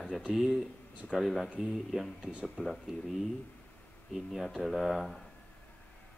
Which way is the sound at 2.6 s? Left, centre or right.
Centre.